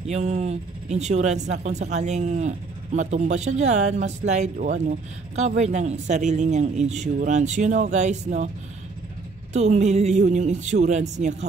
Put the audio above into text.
Yung insurance na kung sakaling matumba siya dyan, ma-slide o ano, covered ng sarili niyang insurance. You know guys, no, 2 million yung insurance niya.